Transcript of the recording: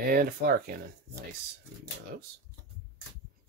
And a flower cannon. Nice. Need more of those.